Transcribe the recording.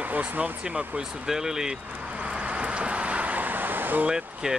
Osnovcima koji su delili letke.